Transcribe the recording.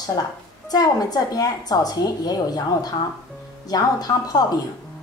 吃了。在我们这边，早晨也有羊肉汤，羊肉汤泡饼。